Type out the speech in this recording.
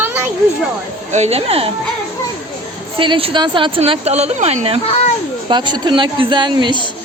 Ama güzel. Öyle mi? Evet, hadi. Selin, şuradan sana tırnak da alalım mı annem? Hayır. Bak şu tırnak güzelmiş.